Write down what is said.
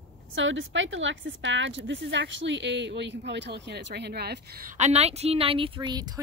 So despite the Lexus badge, this is actually a, well, you can probably tell looking at its right-hand drive, a 1993